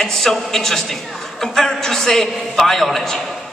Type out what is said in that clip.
And so interesting, compared to, say, biology.